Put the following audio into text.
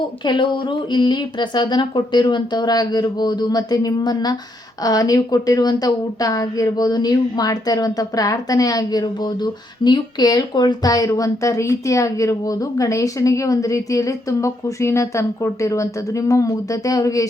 ಕೆಲವರು ಇಲ್ಲಿ ಪ್ರಸಾದನ ಕೊಟ್ಟಿರುವಂಥವ್ರಾಗಿರ್ಬೋದು, ಮತ್ತು ನಿಮ್ಮನ್ನು ನೀವು ಕೊಟ್ಟಿರುವಂಥ ಊಟ ಆಗಿರ್ಬೋದು, ನೀವು ಮಾಡ್ತಾ ಇರುವಂಥ ಪ್ರಾರ್ಥನೆ ಆಗಿರ್ಬೋದು, ನೀವು ಕೇಳ್ಕೊಳ್ತಾ ಇರುವಂಥ ರೀತಿ ಆಗಿರ್ಬೋದು, ಗಣೇಶನಿಗೆ ಒಂದು ರೀತಿಯಲ್ಲಿ ತುಂಬ ಖುಷಿನ ತಂದುಕೊಟ್ಟಿರುವಂಥದ್ದು. ನಿಮ್ಮ ಮುಗ್ಧತೆ ಅವ್ರಿಗೆ.